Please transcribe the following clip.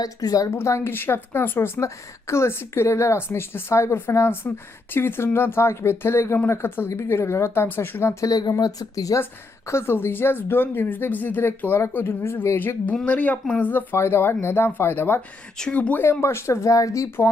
Güzel. Buradan giriş yaptıktan sonrasında klasik görevler aslında, işte Cyber Finance'ın Twitter'ından takip et, Telegram'ına katıl gibi görevler. Hatta mesela şuradan Telegram'ına tıklayacağız. Katıl diyeceğiz. Döndüğümüzde bize direkt olarak ödülümüzü verecek. Bunları yapmanızda fayda var. Neden fayda var? Çünkü bu en başta verdiği puan.